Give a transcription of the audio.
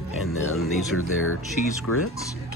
And then these are their cheese grits.